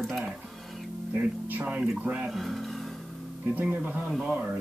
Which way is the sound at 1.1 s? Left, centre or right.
Right.